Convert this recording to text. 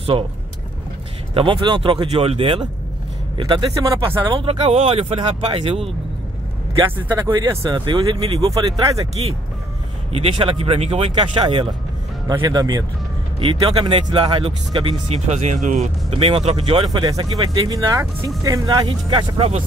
Pessoal. Então vamos fazer uma troca de óleo dela. Ele tá desde semana passada, vamos trocar o óleo. Eu falei, rapaz, eu gasto, ele tá na correria santa. E hoje ele me ligou, eu falei, traz aqui e deixa ela aqui pra mim que eu vou encaixar ela no agendamento. E tem uma caminhonete lá, Hilux cabine simples, fazendo também uma troca de óleo. Eu falei, essa aqui vai terminar, assim que terminar a gente encaixa pra você.